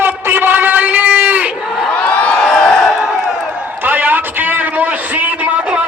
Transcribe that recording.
বানাইনি। তাই আজকের মসজিদ মাদ্রাসা।